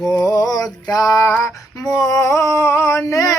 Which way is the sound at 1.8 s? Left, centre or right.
Left.